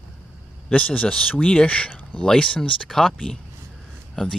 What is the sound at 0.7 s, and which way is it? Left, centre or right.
Speech, centre.